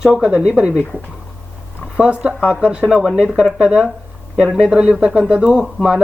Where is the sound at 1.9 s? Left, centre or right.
Centre.